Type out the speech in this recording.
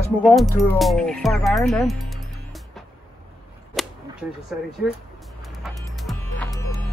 Let's move on to 5 iron then. Change the settings here.